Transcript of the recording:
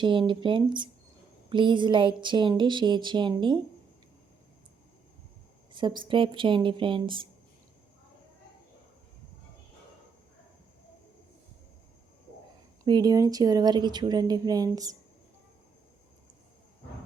చేయండి friends. Please like చేయండి, share చేయండి, సబ్స్క్రైబ్ చేయండి ఫ్రెండ్స్. వీడియోని చివరి వరకు చూడండి ఫ్రెండ్స్.